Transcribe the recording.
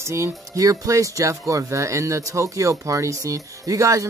Scene. He replaced Jeff Gorvette in the Tokyo party scene. If you guys